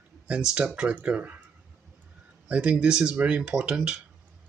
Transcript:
And step tracker. I think this is very important.